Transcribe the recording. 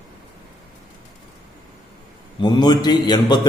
380.